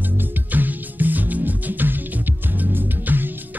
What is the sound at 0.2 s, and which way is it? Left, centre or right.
Music, right.